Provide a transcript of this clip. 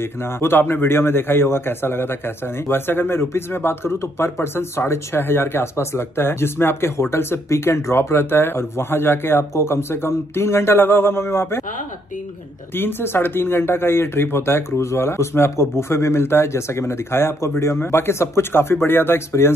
देखना, वो तो आपने वीडियो में देखा ही होगा कैसा लगा था कैसा नहीं। वैसे अगर मैं रुपीज में बात करूँ तो पर पर्सन 6,500 के आसपास लगता है, जिसमें आपके होटल से pick and drop रहता है और वहां जाके आपको कम से कम 3 घंटा लगा होगा मम्मी वहाँ पे। हाँ, 3 घंटा। 3 से 3.5 घंटा का ये ट्रिप होता है क्रूज वाला। उसमें आपको बुफे भी मिलता है जैसा कि मैंने दिखाया आपको वीडियो में। बाकी सब कुछ काफी बढ़िया था, एक्सपीरियंस।